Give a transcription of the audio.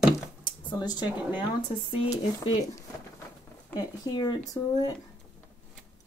So let's check it now to see if it adhered to it.